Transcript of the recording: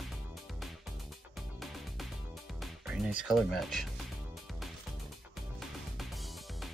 Very nice color match.